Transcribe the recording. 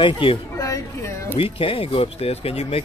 Thank you. Thank you. We can go upstairs. Can you make